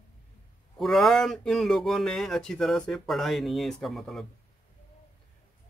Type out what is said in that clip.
कुरान इन लोगों ने अच्छी तरह से पढ़ा ही नहीं है, इसका मतलब।